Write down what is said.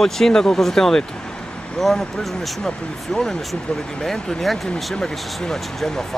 Il sindaco cosa ti hanno detto? Non hanno preso nessuna posizione, nessun provvedimento e neanche mi sembra che si stiano accingendo a fare.